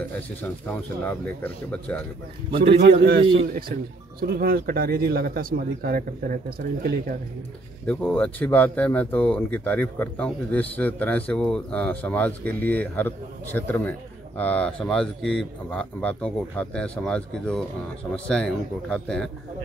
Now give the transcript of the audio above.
ऐसी संस्थाओं से लाभ लेकर के बच्चे आगे बढ़े। मंत्री जी अभी भी एक सेकंड, सूरजभान कटारिया जी लगातार सामाजिक कार्य करते रहते हैं सर, इनके लिए क्या कहेंगे? देखो, अच्छी बात है, मैं तो उनकी तारीफ करता हूं कि जिस तरह से वो समाज के लिए हर क्षेत्र में समाज की बातों को उठाते हैं, समाज की जो समस्याएं हैं उनको उठाते हैं।